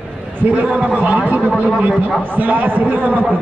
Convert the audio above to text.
Serial number 5 से मतलब नहीं था, सीरियल नंबर।